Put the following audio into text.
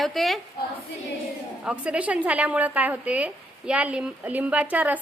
होते? ऑक्सिडेशन झाल्यामुळे काय होते? या लिंबाच्या रस.